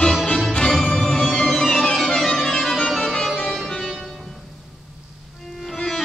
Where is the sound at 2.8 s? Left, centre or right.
Centre.